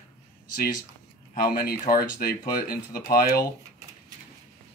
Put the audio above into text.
Sees how many cards they put into the pile.